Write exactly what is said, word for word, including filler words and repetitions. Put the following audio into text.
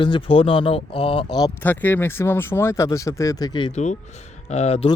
যে phone on of থাকে maximum সময়, তাদের সাথে থেকে একটু দ্রুত।